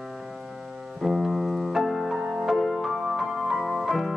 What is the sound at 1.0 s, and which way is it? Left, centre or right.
Piano, centre.